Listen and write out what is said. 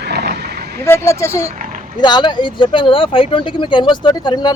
ఈ వెహికల్ వచ్చేసి ఇది ఆల్రెడీ ఇది చెప్పాను కదా, 520కి మీకు ఎన్ఓసి తోటి కరీంనగర్.